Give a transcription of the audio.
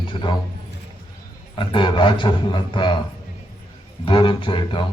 అంటే రాక్షసులంతా దూరం చేయటం.